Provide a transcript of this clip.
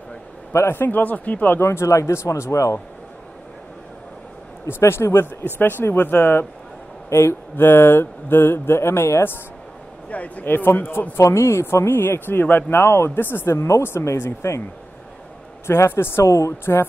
But I think lots of people are going to like this one as well. Especially with the MAS. Yeah, it's for me actually right now, this is the most amazing thing. To have this